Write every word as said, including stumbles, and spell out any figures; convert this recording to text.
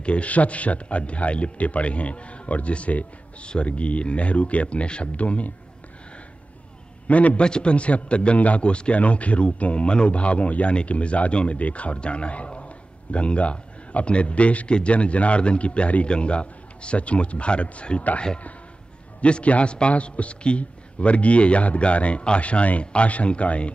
के शत शत अध्याय लिपटे पड़े हैं और जिसे स्वर्गीय नेहरू के अपने शब्दों में, मैंने बचपन से अब तक गंगा को उसके अनोखे रूपों, मनोभावों यानी कि मिजाजों में देखा और जाना है। गंगा, अपने देश के जन जनार्दन की प्यारी गंगा, सचमुच भारत सरिता है, जिसके आसपास उसकी वर्गीय यादगारें, आशाएं, आशंकाएं।